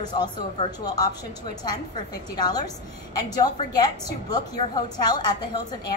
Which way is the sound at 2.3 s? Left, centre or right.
Centre.